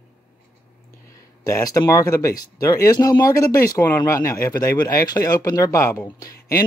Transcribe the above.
That's the mark of the beast. There is no mark of the beast going on right now. If they would actually open their Bible and